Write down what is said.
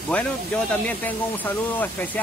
Bueno, yo también tengo un saludo especial.